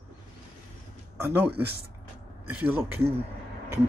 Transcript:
I noticed if you're looking